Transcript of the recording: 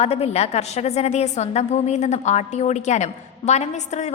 Bill കർഷക ജനതയെ സ്വന്തം ഭൂമിയിൽ നിന്നും ആട്ടിയോടിക്കാനും വനം വിസ്തൃതി.